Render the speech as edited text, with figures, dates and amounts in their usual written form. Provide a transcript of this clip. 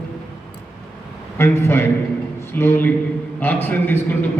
And 5. Slowly oxygen తీసుకుంటూ.